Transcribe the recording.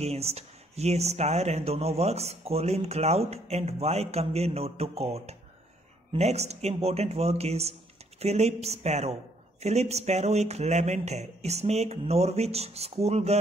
Against. ये satire हैं दोनों works, Colin Clout and Why Come Ye Not to Court. Next important work is Philip Sparrow. Philip Sparrow एक लेमेंट है। इसमें एक Norwich school girl